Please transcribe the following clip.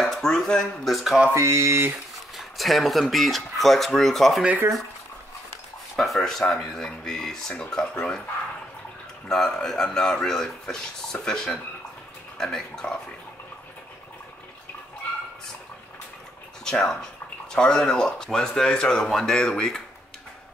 FlexBrew thing. This coffee, it's Hamilton Beach FlexBrew coffee maker. It's my first time using the single cup brewing. I'm not really sufficient at making coffee. It's a challenge. It's harder than it looks. Wednesdays are the one day of the week.